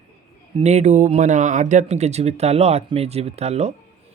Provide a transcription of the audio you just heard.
నేడు మన ఆధ్యాత్మిక జీవితాల్లో, ఆత్మీయ జీవితాల్లో.